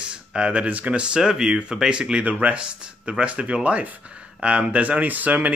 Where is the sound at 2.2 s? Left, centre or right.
Right.